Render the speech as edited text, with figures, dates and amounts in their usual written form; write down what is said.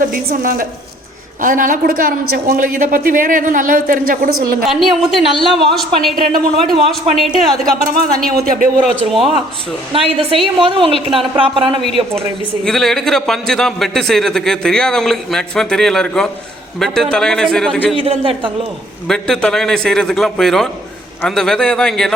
அப்படின்னு சொன்னாங்க. அதனால கொடுக்க ஆரம்பித்தேன். உங்களுக்கு இதை பற்றி வேறு எதுவும் நல்லது தெரிஞ்சால் கூட சொல்லுங்கள். தண்ணியை ஊற்றி நல்லா வாஷ் பண்ணிவிட்டு 2-3 வாட்டி வாஷ் பண்ணிவிட்டு அதுக்கப்புறமா தண்ணியை ஊற்றி அப்படியே ஊற வச்சுருவோம். நான் இதை செய்யும் போது உங்களுக்கு நான் ப்ராப்பரான வீடியோ போடுறேன் எப்படி செய்யும். இதில் எடுக்கிற பஞ்சு தான் பெட்டு செய்கிறதுக்கு. தெரியாதவங்களுக்கு மேக்ஸிமம் தெரிய எல்லாருக்கும். பெட்டு தலையணை செய்கிறதுக்கு இதுலேருந்து எடுத்தாங்களோ? பெட்டு தலையணை செய்கிறதுக்கெலாம் போயிடும். அந்த விதையை தான் இங்கே என்ன.